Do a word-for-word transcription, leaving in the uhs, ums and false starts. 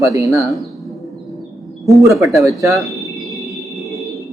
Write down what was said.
பார்த்தீங்கன்னா கூவுறப்பட்டை வச்சா.